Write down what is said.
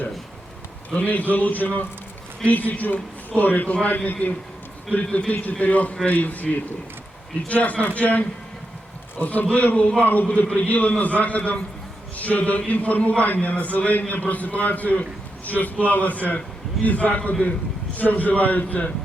До них залучено 1100 рятувальників з 34 країн світу. Під час навчань особливу увагу буде приділено заходам щодо інформування населення про ситуацію, що склалася, і заходи, що вживаються.